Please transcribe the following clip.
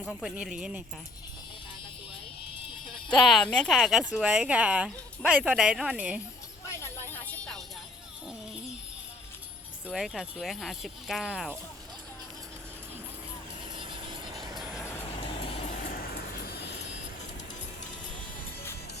ของเพิ่นอีหลีนี่ค่ะ จ้าแม่ค่ะก็สวยค่ะ ใบเท่าใดเนาะนี่ ใบนั้น159จ้ะ สวยค่ะ สวย59